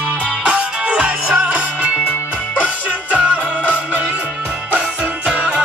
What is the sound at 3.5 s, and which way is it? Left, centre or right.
Music, right.